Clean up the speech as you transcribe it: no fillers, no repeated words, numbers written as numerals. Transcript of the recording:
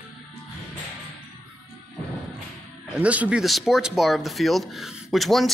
And this would be the sports bar of the field, which one